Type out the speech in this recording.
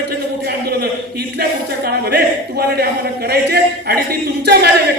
प्रचंड मोठी आंदोलन इथल्या पुढच्या काळामध्ये तुम्हाला आणि आम्हाला करायचे आणि ती तुमच्या माझ्या.